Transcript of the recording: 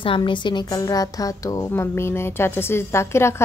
सामने से निकल रहा था तो मम्मी ने चाचा से जिता के रखा।